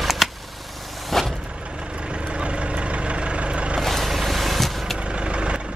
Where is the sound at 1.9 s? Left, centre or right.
Right.